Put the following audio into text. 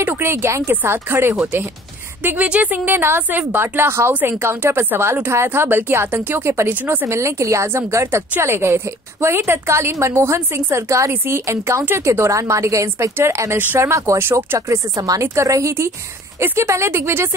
टुकड़े गैंग के साथ खड़े होते हैं। दिग्विजय सिंह ने न सिर्फ बाटला हाउस एनकाउंटर पर सवाल उठाया था, बल्कि आतंकियों के परिजनों से मिलने के लिए आजमगढ़ तक चले गए थे। वहीं तत्कालीन मनमोहन सिंह सरकार इसी एनकाउंटर के दौरान मारे गए inspector ML Sharma को अशोक चक्र से सम्मानित कर रही थी। इसके पहले दिग्विजय सिंह।